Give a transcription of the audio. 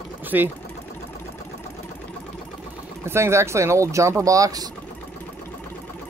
See? This thing's actually an old jumper box.